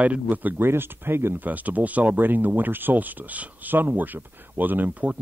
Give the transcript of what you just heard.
With the greatest pagan festival celebrating the winter solstice. Sun worship was an important